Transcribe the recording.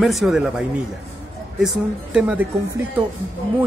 Comercio de la vainilla es un tema de conflicto muy